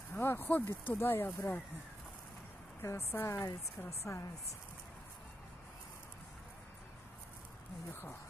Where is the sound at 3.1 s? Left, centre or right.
Left.